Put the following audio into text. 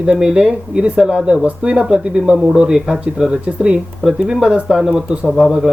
ಮೇಲೆ ಇರಿಸಲಾದ ವಸ್ತುವಿನ ಪ್ರತಿಬಿಂಬ ಮೂಡೋ ರೇಖಾಚಿತ್ರ ರಚಿಸ್ರಿ. ಪ್ರತಿಬಿಂಬದ ಸ್ಥಾನ ಮತ್ತು ಸ್ವಭಾವಗಳ.